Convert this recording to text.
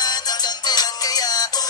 Hanggang kailan kaya?